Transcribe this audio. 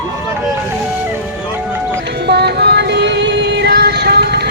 বাঙালির আশা।